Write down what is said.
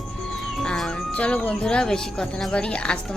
চলো বন্ধুরা, বেশি কথা না বাড়ি আজ।